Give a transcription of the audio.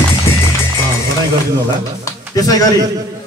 बधाई गरिदिनु होला। त्यसै गरी।